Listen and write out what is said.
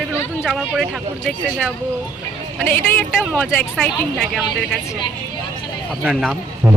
নতুন জামা পরে ঠাকুর দেখতে যাব, মানে এটাই একটা মজা, এক্সাইটিং লাগে আমাদের কাছে। আপনার নাম?